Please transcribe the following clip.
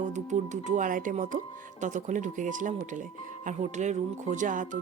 দুপুর 2টো 2:30 মতো, ততক্ষণে ঢুকে গেছিলাম হোটেলে। আর হোটেলের রুম খোঁজা তো।